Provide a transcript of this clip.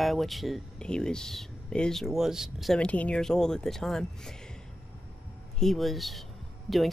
Which he is or was 17 years old at the time. He was doing